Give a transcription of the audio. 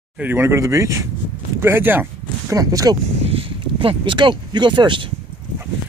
Hey, do you want to go to the beach? Go ahead down. Come on, let's go. Come on, let's go. You go first.